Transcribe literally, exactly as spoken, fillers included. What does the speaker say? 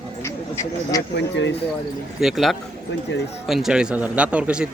एक पंचेचाळीस. एक लाख पंचेचाळीस. पंचेचाळीस हजार. दातावर कशी?